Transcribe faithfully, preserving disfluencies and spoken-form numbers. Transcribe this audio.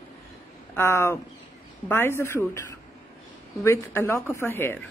uh, buys the fruit with a lock of a hair.